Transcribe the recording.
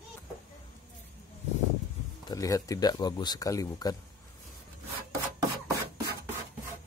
Terlihat tidak bagus sekali, bukan?